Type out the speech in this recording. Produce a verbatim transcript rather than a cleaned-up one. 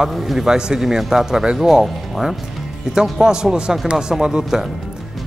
Ele vai sedimentar através do álcool, né? Então, qual a solução que nós estamos adotando?